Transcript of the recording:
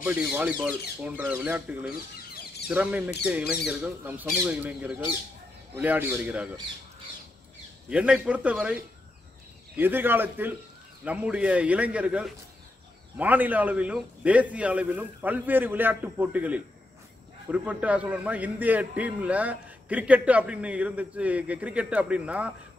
Kabaddi, volleyball போன்ற விளையாட்டுகளில் திறமை மிக்க இளைஞர்கள், நம் சமூக இளைஞர்கள் விளையாடி வருகிறார்கள். என்னை பொறுத்தவரை எதிர்காலத்தில் நம்முடைய இளைஞர்கள் மாநில அளவிலும் தேசிய அளவிலும் பல்வேறு விளையாட்டுப் போட்டிகளில், குறிப்பிட்ட சொல்லணும்னா இந்திய டீம்ல கிரிக்கெட் அப்படின்னு இருந்துச்சு. கிரிக்கெட் அப்படின்னா